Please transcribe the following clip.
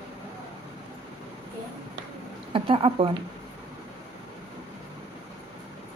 आता आपण.